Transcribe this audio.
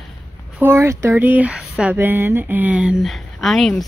4:37 and I am